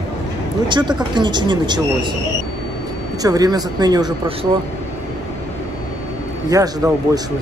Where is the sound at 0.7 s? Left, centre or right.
Centre.